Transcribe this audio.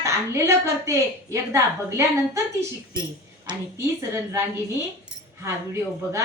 आणलेलं करते, एकदा बघल्यानंतर ती शिकते. आणि तीच रणरागिणी. हा व्हिडिओ बघा.